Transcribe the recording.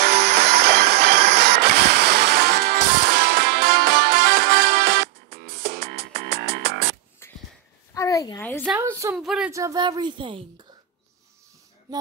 Alright guys, that was some footage of everything.